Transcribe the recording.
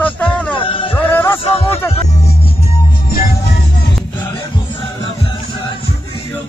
Tono, lo agradezco mucho.